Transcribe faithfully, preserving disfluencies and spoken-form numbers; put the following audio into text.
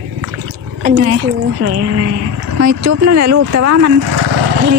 อันนี้คือหอยอะไร หอยจุ๊บนั่นแหละลูกแต่ว่ามัน